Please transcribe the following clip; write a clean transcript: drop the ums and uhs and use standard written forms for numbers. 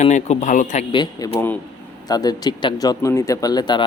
এখানে খুব ভালো থাকবে এবং তাদের ঠিকঠাক যত্ন নিতে পারলে তারা।